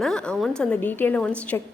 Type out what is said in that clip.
Once அந்த டீட்டெயிலை once check.